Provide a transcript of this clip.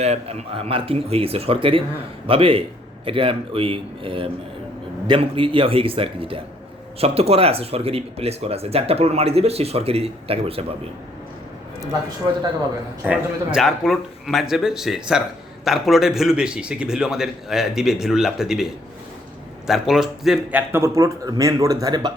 Marking হয়ে গেছে সরকারি ভাবে, এটা ওই ডেমোক্রেসি ইয়া হয়ে গেছে আর কি, যেটা সব তো করা আছে, সরকারি প্লেস করা আছে। যারটা প্লট মারি দেবে সে সরকারি টাকা পয়সা পাবে। বাকি সবাই তো টাকা পাবে না, সবার জমি তো। যার প্লট মার যাবে সে, স্যার তার প্লটের ভ্যালু বেশি, সে কি ভ্যালু আমাদের দিবে, ভ্যালুর লাভটা দিবে? তার প্লট যে 1 নম্বর প্লট মেন রোডের ধারে।